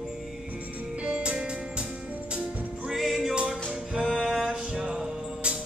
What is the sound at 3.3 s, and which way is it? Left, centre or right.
Music, right.